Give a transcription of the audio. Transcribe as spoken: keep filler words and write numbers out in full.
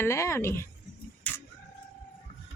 แล้วนี่.